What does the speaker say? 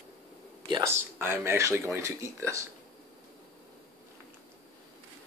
Yes, I'm actually going to eat this.